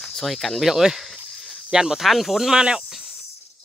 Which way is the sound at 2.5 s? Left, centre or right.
Centre.